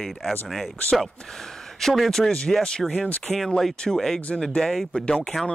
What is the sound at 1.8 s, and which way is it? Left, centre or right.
Speech, centre.